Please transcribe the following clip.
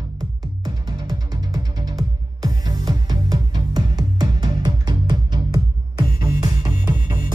(no speech)